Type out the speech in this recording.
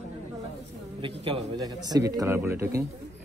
এটা কি কালার ভাই দেখাচ্ছেন? সিভিট কালার বলে এটাকে।